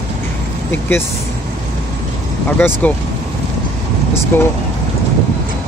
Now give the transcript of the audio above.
21 अगस्त को इसको।